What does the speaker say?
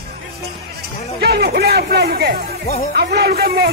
কিয় নুশুনে আপোনালোকে? আপোনালোকে।